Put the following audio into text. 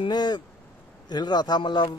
हिल रहा था, मतलब।